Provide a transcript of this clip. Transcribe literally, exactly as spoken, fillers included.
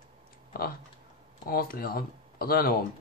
Uh, honestly, I'm, I don't know what I'm